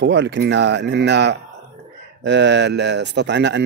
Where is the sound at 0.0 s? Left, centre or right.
Right.